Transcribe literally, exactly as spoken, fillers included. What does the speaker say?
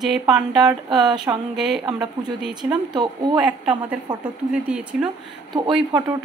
যে পান্ডার সঙ্গে আমরা পুজো দিয়েছিলাম, তো ও একটা আমাদের ফটো তুলে দিয়েছিল। তো ওই ফটোটা।